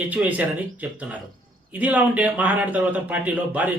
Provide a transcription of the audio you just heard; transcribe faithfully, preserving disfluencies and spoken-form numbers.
వేశారని చెప్తున్నారు. ఇదిలా ఉంటే మహానాడు తర్వాత పార్టీలో భారీ.